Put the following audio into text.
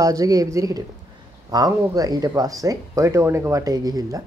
Charge එක ඒ විදිහට හිටිනවා. ආන් ඕක ඊට පස්සේ ඔය ටෝනර් එක වටේ ගිහිල්ලා.